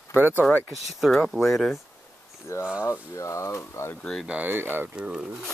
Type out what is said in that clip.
But it's alright, because she threw up later. Yeah. I had a great night afterwards.